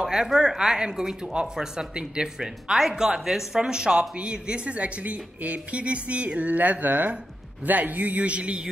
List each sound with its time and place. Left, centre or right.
0.0 s speech: centre